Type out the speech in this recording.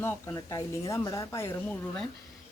നോക്കണം കേട്ടോ, ഇല്ലെങ്കിൽ നമ്മുടെ പയറ് മുഴുവൻ.